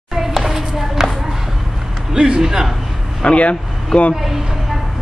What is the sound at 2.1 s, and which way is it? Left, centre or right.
Speech, right.